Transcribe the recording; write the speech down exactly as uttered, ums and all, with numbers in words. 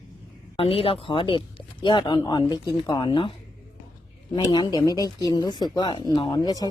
ตอนนี้เราขอเด็ดยอดอ่อนๆไปกินก่อนเนาะ ไม่งั้นเดี๋ยวไม่ได้กินรู้สึกว่าหนอนก็ใช้